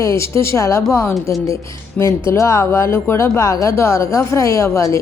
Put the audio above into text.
Taste చాలా బాగుంటుంది. మెంతులు ఆవాలు కూడా బాగా దోరగా ఫ్రై అవ్వాలి.